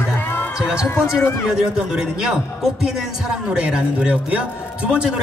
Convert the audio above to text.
제가 첫 번째로 들려드렸던 노래는요, 꽃피는 사랑 노래라는 노래였고요. 두 번째 노래.